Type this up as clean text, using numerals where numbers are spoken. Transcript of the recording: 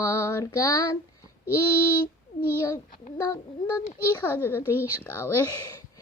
Morgan i chodzę do tej szkoły.